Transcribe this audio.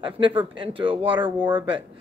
I've never been to a water war, but